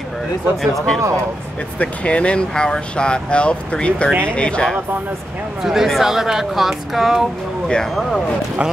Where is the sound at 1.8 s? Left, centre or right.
Left.